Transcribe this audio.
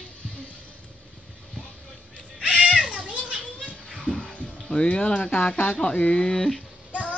Oh iya lah kakak kok ih.